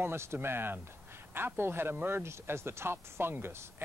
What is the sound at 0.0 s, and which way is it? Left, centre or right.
Speech, right.